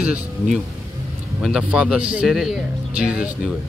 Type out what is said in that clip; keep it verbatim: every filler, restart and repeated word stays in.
Jesus knew. When the Father He knew the said it, year, right? Jesus knew it.